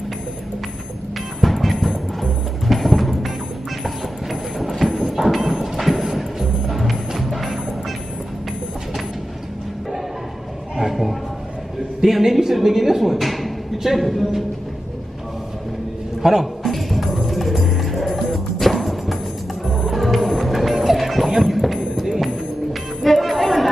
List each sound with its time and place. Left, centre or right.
1.4 s music: centre
2.7 s a sound: centre
6.0 s music: centre
6.7 s music: centre
10.8 s a sound: centre
12.0 s a woman's voice: centre
16.2 s a man's voice: centre
16.6 s music: centre